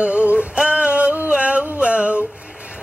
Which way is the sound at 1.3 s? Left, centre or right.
Right.